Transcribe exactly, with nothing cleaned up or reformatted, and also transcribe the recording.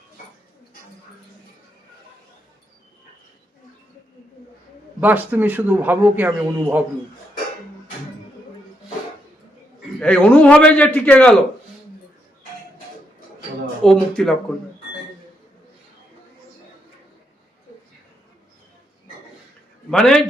বাস তুমি শুধু ভাবো কি আমি অনুভব রূপ। এই অনুভবে যে টিকে গেল ও মুক্তি লাভ করবে। মানে।